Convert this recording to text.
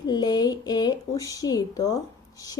Lei è uscito.